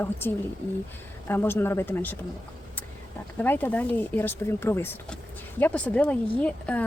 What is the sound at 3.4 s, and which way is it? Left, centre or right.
Speech, centre.